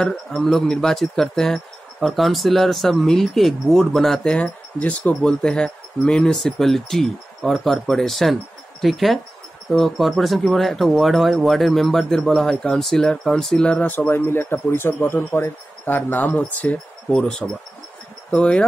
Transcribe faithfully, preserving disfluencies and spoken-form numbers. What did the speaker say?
हम लोग निर्वाचित करते हैं और काउंसिलर सब मिलके एक बोर्ड बनाते हैं जिसको बोलते हैं म्यूनिसिपैलिटी और कॉरपोरेशन। ठीक है, তো কর্পোরেশন কি বলে? একটা ওয়ার্ড হয়, ওয়ার্ডের মেম্বারদের বলা হয় কাউন্সিলর। কাউন্সিলররা সবাই মিলে একটা পরিষদ গঠন করেন, তার নাম হচ্ছে পৌরসভা। তো এরা।